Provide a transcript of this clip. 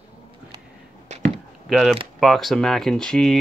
Got a box of mac and cheese.